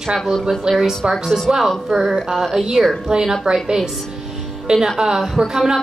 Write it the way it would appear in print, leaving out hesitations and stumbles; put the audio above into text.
Traveled with Larry Sparks as well for a year, playing upright bass. And we're coming up.